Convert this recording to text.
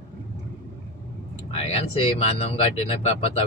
Ayan, si Manong Guard din nagpapatawid.